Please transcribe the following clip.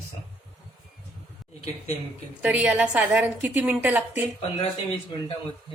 असं. एक एक थेंब, एक एक. तरी याला साधारण किती मिनिटं लागतील? 15 ते 20 मिनिटामध्ये.